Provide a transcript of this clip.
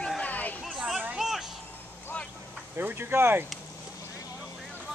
Push, push! Stay with your guy.